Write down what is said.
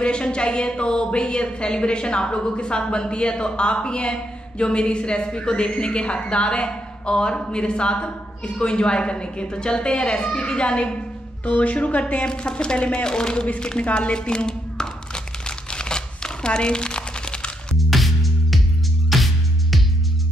Celebration चाहिए तो भाई ये सेलिब्रेशन आप लोगों के साथ बनती है, तो आप ही हैं जो मेरी इस रेसिपी को देखने के हकदार हैं और मेरे साथ इसको एंजॉय करने के। तो चलते हैं रेसिपी की जानिब। तो शुरू करते हैं। सबसे पहले मैं ओरियो बिस्किट निकाल लेती हूँ सारे।